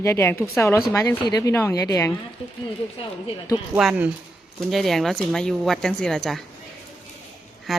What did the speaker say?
ยายแดงทุกเช้าเราสิมาจังซี่เด้อพี่น้องยายแดง ทุกมื้อทุกเช้าจังซี่ล่ะ ทุกวันคุณยายแดงเราสิมาอยู่วัดจังซี่ล่ะจ้ะ หา